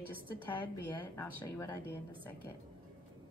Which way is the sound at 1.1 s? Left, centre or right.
Centre.